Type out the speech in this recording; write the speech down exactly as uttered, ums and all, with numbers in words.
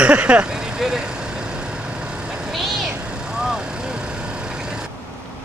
And he did it. I can't. Oh, dude.